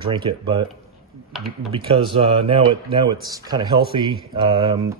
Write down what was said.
Drink it, but because now it's kind of healthy.